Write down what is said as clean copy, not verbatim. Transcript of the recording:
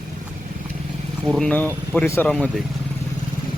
पूर्ण परिसरामध्ये.